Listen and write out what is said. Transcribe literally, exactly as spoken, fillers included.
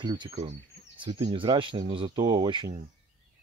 Лютиковым. Цветы невзрачные, но зато очень.